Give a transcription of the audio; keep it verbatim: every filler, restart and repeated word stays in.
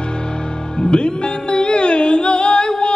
妹妹你也爱我。